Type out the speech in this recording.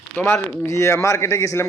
তোমার ইয়ে মার্কেটে গেছিলাম।